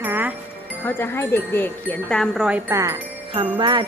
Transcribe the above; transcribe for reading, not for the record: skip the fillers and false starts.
คะเขาจะให้เด็กๆเขียนตามรอยปะคำว่า